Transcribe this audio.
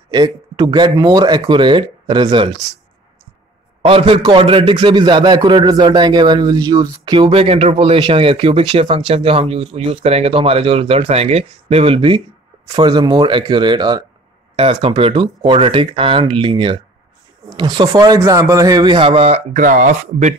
To get more accurate results. और फिर quadratic से भी ज़्यादा एक्यूरेट रिजल्ट आएंगे when we will use cubic interpolation या cubic shape function जो हम यूज़ करेंगे, तो हमारे जो रिजल्ट्स आएंगे they will be further more accurate और as compare to quadratic and linear. So for example, here we have a graph.